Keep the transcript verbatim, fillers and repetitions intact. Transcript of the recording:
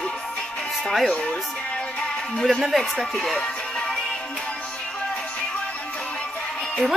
styles. You would have never expected it. It